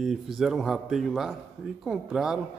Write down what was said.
E fizeram um rateio lá e compraram.